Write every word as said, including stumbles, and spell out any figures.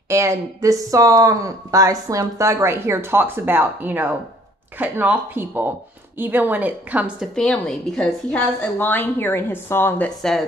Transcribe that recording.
And this song by Slim Thug right here talks about, you know, cutting off people, even when it comes to family, because he has a line here in his song that says,